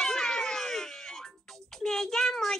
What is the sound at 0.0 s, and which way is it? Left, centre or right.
Music, centre.